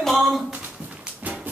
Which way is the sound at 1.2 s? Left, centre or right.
Right.